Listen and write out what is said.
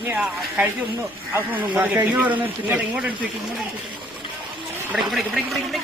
ഇനി കഴിഞ്ഞ ഒന്ന് ഇങ്ങോട്ട് എടുത്ത് വെക്കും, ഇങ്ങോട്ട് എടുത്ത് വെക്കും. ഇവിടെ ഇവിടെ ഇവിടെ ഇവിടെ ഇവിടെ.